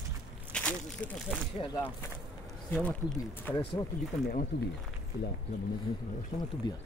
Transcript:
Você consegue enxergar se é uma tubi. Parece ser uma tubi também, é uma tubi. Lá, acho que é uma tubi.